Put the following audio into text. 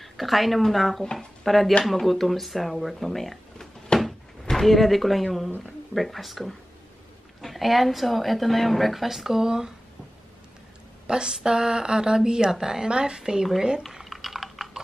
Kakain na muna ako para di ako magutom sa work mamaya. I-ready ko lang yung breakfast ko. Ayan, so eto na yung breakfast ko. Pasta arrabbiata. My favorite.